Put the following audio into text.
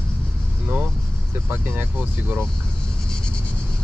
Но все пак е някаква осигуровка.